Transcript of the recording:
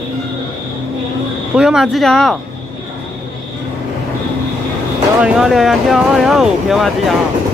普悠玛自强号，2026样2025普悠玛自强号。